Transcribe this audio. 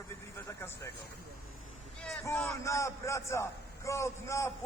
Sprawiedliwe dla każdego. Wspólna praca, godna.